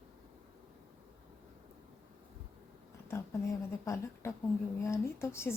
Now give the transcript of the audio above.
आता आपण यामध्ये पालक टाकून घेऊया आणि तो शिज.